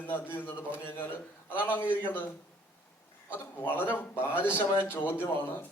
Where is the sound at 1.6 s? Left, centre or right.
Left.